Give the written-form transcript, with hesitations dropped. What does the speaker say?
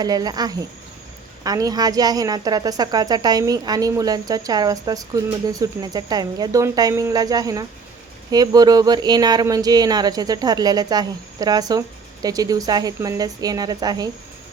झालेला आहे. आणि हा जे आहे ना, तर आता सकाळचा टायमिंग आणि मुलांचा 4 वाजता स्कूलमधून सुटण्याचा टायमिंग, या दोन टायमिंगला जे आहे ना, हे बरोबर येणार म्हणजे येणारच, याचं ठरलेलंच आहे. तर असो, त्याचे दिवस आहेत म्हणल्यास येणारच आहे.